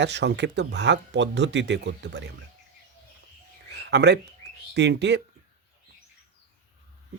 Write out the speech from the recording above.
সংক্ষিপ্ত ভাগ পদ্ধতিতে করতে পারি আমরা। আমরা এই তিনটি।